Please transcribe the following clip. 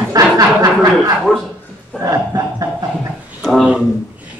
I think we're gonna force it.